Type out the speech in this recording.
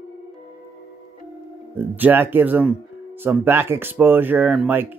Jack gives him some back exposure, and Mike